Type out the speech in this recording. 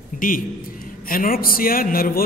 D. Anorexia nervosa.